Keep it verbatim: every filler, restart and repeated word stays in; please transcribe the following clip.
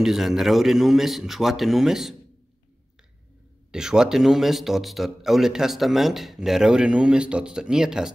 Er zijn rode Nomes en zwarte Nomes. De zwarte Nomes, dat is het Oude Testament. En de rode Nomes, dat is het Nieuwe Testament.